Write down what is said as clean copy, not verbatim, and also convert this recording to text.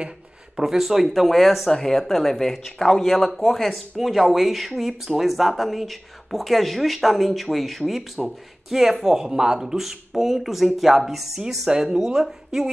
Professor, então essa reta ela é vertical e ela corresponde ao eixo Y, exatamente, porque é justamente o eixo Y que é formado dos pontos em que a abscissa é nula e o